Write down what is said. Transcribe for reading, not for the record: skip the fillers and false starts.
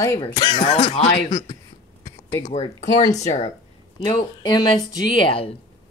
Flavors, no high, big word, corn syrup, no MSG added.